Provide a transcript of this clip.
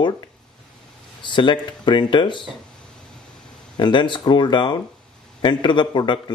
Select printers and then scroll down, enter the product